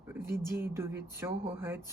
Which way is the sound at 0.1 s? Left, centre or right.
Centre.